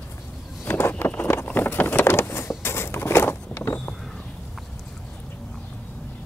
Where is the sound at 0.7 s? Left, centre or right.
Left.